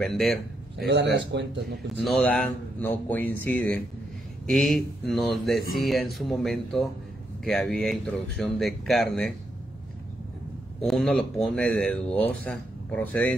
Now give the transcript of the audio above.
Vender. No dan las cuentas, no coinciden. No dan, no coincide. Y nos decía en su momento que había introducción de carne. Uno lo pone de dudosa procedencia.